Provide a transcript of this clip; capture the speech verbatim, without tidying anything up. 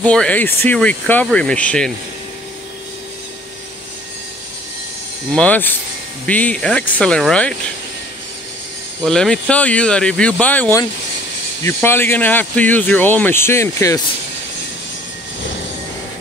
A C recovery machine. Must be excellent, right? Well, let me tell you that if you buy one, you're probably gonna have to use your own machine, 'cause